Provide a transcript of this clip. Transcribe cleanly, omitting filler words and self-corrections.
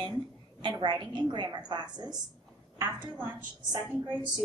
And writing and grammar classes. After lunch, second grade students.